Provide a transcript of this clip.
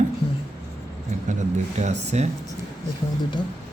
এখানে দুইটা আছে। এখানে দুইটা।